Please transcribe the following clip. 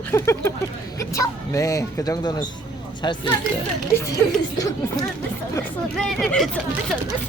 그쵸? 네, 그 정도는 살 수 있어요.